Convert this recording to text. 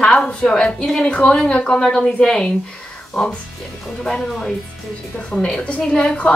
Haag of zo. En iedereen in Groningen kan daar dan niet heen. Want ja, die komt er bijna nooit. Dus ik dacht van nee, dat is niet leuk. Gewoon.